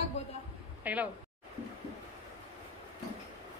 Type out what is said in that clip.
పోతా. హలో.